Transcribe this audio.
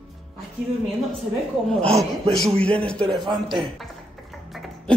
Aquí durmiendo, se ve cómodo, ¿eh? ¡Me subiré en este elefante!